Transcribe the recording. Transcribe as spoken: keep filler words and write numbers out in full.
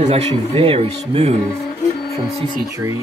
Is actually very smooth from C C Tree.